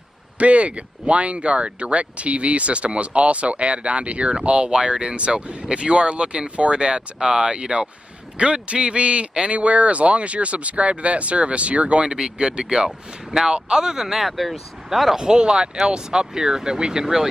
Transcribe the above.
Big Winegard DirecTV system was also added onto here and all wired in. So if you are looking for that, you know, good TV anywhere, as long as you're subscribed to that service, you're going to be good to go. Now, other than that, there's not a whole lot else up here that we can really